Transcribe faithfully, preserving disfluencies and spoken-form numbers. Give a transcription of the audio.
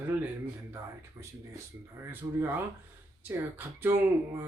내리면 된다, 이렇게 보시면 되겠습니다. 그래서 우리가 각종.